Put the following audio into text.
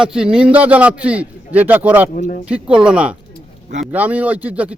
নিন্দা জানাচ্ছি যেটা করা ঠিক করলো না। গ্রামীণ ঐতিহ্য।